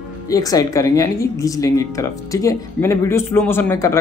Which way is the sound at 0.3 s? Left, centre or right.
Centre.